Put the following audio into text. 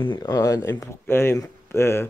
Im